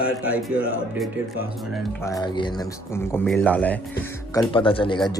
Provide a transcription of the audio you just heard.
Type your updated password and try again. उनको mail डाला है, कल पता चलेगा।